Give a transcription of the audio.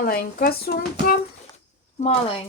Маленька сумка. Маленька.